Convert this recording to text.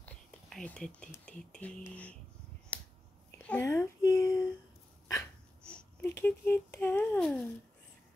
I love you. Look at your toes.